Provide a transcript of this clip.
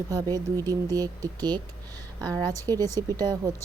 ভাবে দুই ডিম দিয়ে একটি কেক। আর আজকের রেসিপিটা হচ্ছে।